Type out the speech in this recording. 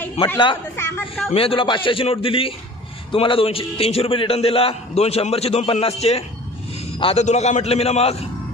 म्हटला मी तुला 500ची नोट दिली, तुम्हाला 200-300 रुपये रिटर्न दिला, दोन 100चे, दोन 50चे. आता तुला काय म्हटलं मी ना मग?